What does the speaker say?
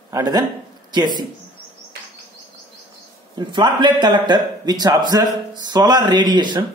and then casing. In flat plate collector, which absorbs solar radiation.